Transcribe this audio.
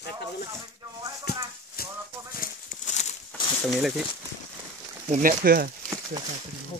ตรงนี้เลยพี่ มุมเนี้ยเพื่อ